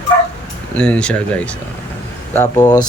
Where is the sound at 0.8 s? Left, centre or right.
Centre.